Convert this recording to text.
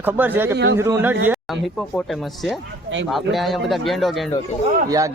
ખબર છે કે પિંજરું નડીએ. આમ હિપોપોટેમસ છે. આપણે અહીંયા બધા ગેંડો ગેંડો કે. યા.